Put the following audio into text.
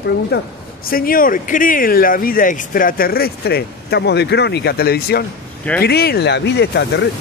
Pregunta, señor, ¿cree en la vida extraterrestre? Estamos de Crónica Televisión. ¿Qué? ¿Cree en la vida extraterrestre?